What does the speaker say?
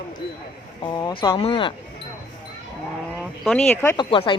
อ๋อสองมือ อ๋อตัวนี้เคยประกวดใส่